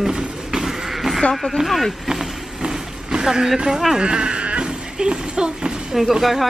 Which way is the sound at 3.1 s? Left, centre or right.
Right.